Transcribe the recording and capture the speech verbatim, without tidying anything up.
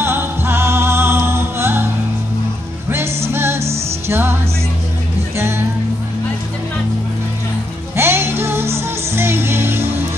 Power. Christmas just began. Angels are singing.